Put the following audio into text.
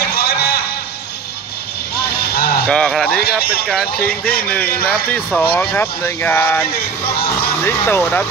ก็ขณะนี้ครับเป็นการชิงที่หนึ่งนะครับที่สองครับในงาน นิโตะนะครับ